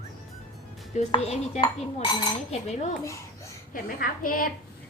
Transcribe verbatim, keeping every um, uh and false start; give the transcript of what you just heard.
ดูซิเอพีจะกินหมดไหมเผ็ดไหมลูก เผ็ดไหมคะเผ็ด